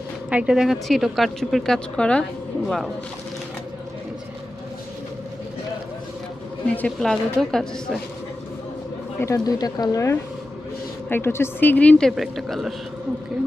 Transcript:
আরেকটা দেখাচ্ছি, এটা কারচুপির কাজ করা। ওয়াও, নিচে প্লাজোতেও কাজ আছে। এটা দুইটা কালার, আরেকটা হচ্ছে সি গ্রিন টাইপের একটা কালার। ওকে।